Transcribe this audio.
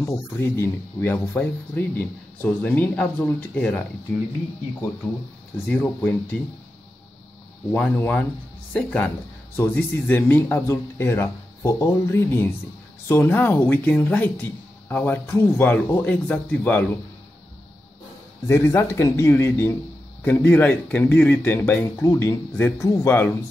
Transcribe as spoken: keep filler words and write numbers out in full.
Of reading, we have five reading. So the mean absolute error, it will be equal to zero point one one second. So this is the mean absolute error for all readings. So now we can write our true value or exact value. The result can be reading can be right can be written by including the true values.